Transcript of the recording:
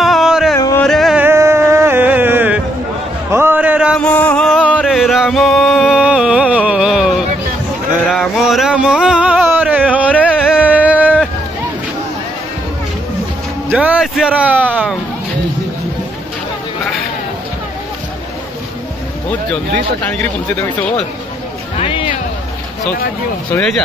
Hare Hare, Hare Ram Hare Ram, Ram Ram Hare Hare. ଜୟ ସିଆରାମ। ବହୁତ ଜଲଦି ତ ଟାଣିକିରି ପହଞ୍ଚେଇ ଦେବେ ସବୁ। ସରିଯାଇଛି।